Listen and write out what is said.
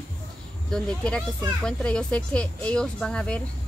Donde quiera que se encuentre, yo sé que ellos van a ver.